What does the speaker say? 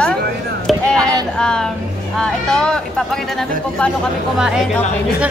And ito, ipapakita namin kung paano kami kumain. Okay, dito.